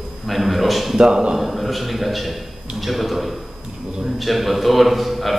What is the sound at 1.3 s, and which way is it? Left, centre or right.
Speech, centre.